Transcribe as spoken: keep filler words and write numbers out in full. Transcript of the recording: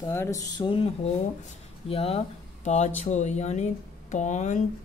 पर शून्य हो या पाँच हो, यानी पाँच।